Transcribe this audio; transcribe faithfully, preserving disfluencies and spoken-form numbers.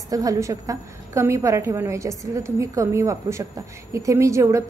घालू शकता, कमी पराठे बनवायचे असतील तर तुम्ही कमी वापरू शकता. इथे मी जेवढं